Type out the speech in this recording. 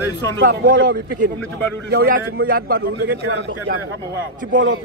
Pape, booloo bi Pikine, yow yaa ci yaa Badou, da ngeen ci war a dox jàmm ci booloo.